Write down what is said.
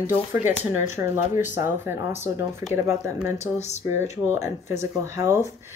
Don't forget to nurture and love yourself. And also don't forget about that mental, spiritual, and physical health.